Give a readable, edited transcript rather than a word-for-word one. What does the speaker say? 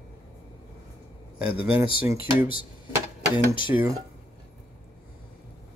Add the venison cubes into